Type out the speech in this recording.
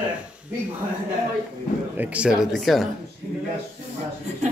Εξαιρετικά.